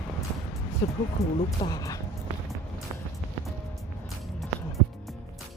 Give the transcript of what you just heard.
สุดลูกหูลูกตา นะคะ